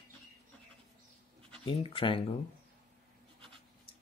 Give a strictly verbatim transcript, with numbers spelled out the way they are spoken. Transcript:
In triangle.